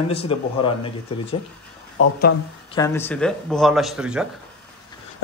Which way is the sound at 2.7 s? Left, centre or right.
Centre.